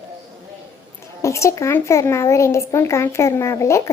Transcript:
Next cornflour மாவு 2 spoon cornflour மாவில்.